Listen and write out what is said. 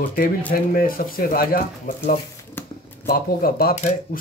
तो table fan में सबसे राजा मतलब बापों का बाप है।